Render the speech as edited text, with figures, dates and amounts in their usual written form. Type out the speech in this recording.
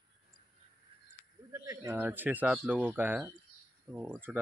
6-7 लोगों का है, तो छोटा।